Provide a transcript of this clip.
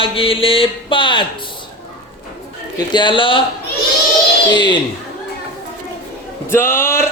भागिले 5 किती आलं? 3. जर.